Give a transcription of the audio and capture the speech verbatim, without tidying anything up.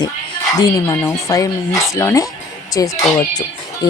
దీన్ని మనం ఫైవ్ మినిట్స్లోనే చేసుకోవచ్చు.